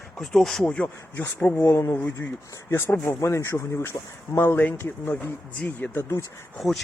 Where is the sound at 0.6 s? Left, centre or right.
Centre.